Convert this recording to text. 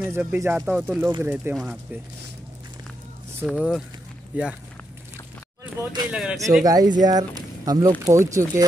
मैं जब भी जाता हूँ तो लोग रहते हैं वहाँ पे। सो गाइस यार हम लोग पहुँच चुके।